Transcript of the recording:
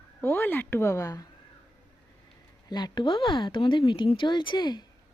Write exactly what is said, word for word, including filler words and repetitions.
ও লাট্টু বাবা, লাট্টু বাবা, তোমাদের মিটিং চলছে।